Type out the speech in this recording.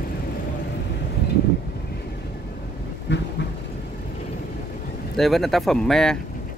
Đây vẫn là tác phẩm me.